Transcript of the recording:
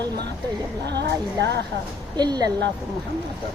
তৈয়ব, লা ইলাহা ইল্লাল্লাহু মুহাম্মাদুর।